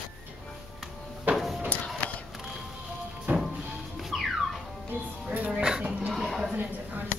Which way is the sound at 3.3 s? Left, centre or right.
Right.